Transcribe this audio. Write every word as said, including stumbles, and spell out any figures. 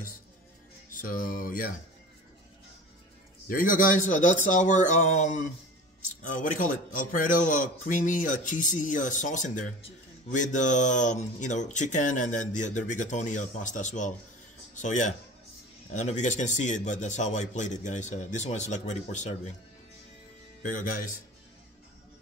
So yeah, there you go, guys. Uh, that's our um, uh, what do you call it? Alfredo uh, creamy, uh, cheesy uh, sauce in there chicken. With um, you know, chicken and then the, the rigatoni uh, pasta as well. So yeah, I don't know if you guys can see it, but that's how I played it, guys. Uh, this one is like ready for serving. Here you go, guys.